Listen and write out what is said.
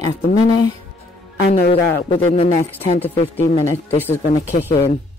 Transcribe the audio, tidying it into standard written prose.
At the minute, I know that within the next 10 to 15 minutes this is going to kick in.